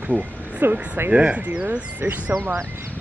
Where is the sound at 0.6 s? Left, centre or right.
Right.